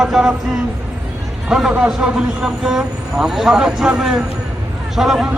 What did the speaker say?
জানাচ্ছি খন্দকার শহীদুল ইসলামকে, সাবেক চেয়ারম্যান।